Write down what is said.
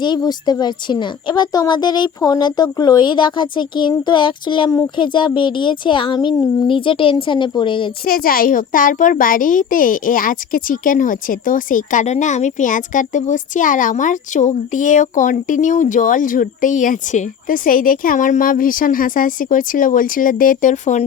নিজেই বুঝতে পারছি না। এবার তোমাদের এই ফোনে তো গ্লোই দেখাচ্ছে, কিন্তু অ্যাকচুয়ালি মুখে যা বেরিয়েছে আমি নিজে টেনশানে পড়ে গেছি। সে যাই হোক, তারপর বাড়িতে আজকে চিকেন হচ্ছে, তো সেই কারণে আমি পেঁয়াজ কাটতে বসছি আর আমার চোখ দিয়ে কন্টিনিউ জল ঝরতেই আছে। তো সেই দেখে আমার মা ভীষণ হাসাহাসি করছিল, বলছিল দে তোর ফোন।